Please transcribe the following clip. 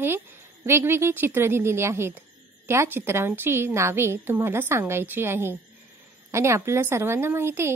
वेगवेगळी चित्र दिलेली आहेत, त्या चित्रांची नावे तुम्हाला सांगायची आहे. आणि आपल्याला सर्वांना माहिती आहे.